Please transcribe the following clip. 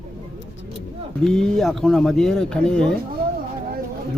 এখন আমাদের এখানে।